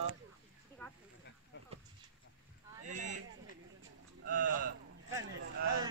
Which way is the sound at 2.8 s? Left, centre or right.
Right.